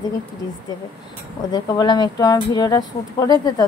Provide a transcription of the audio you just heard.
দিকে ক্রিস দেবে। ওদেরকে বললাম একটু আমার ভিডিওটা শ্যুট করে দে তো।